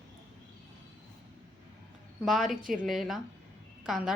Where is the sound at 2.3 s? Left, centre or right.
Centre.